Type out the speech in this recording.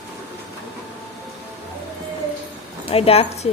ডাকছে।